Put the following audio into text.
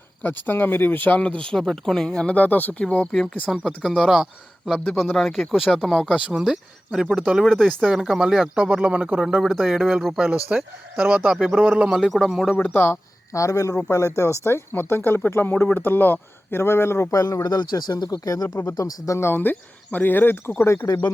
ఖచ్చితంగా మీరు ఈ విషయాలను దృష్టిలో పెట్టుకొని అన్నదాత సుఖీభవ పిఎం కిసాన్ పథకం ద్వారా లబ్ధి పొందడానికి ఎక్కువ శాతం అవకాశం ఉంది. మరి ఇప్పుడు తొలి విడత ఇస్తే కనుక మళ్ళీ అక్టోబర్లో మనకు రెండో విడత 7,000 రూపాయలు వస్తాయి. తర్వాత ఫిబ్రవరిలో మళ్ళీ కూడా మూడో విడత 6,000 రూపాయలు అయితే వస్తాయి. మొత్తం కలిపి ఇట్లా మూడు విడతల్లో 20,000 రూపాయలను విడుదల చేసేందుకు కేంద్ర ప్రభుత్వం సిద్ధంగా ఉంది. మరి ఏ రైతుకు కూడా ఇక్కడ ఇబ్బంది.